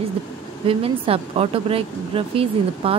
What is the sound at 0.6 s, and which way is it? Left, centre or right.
Speech, right.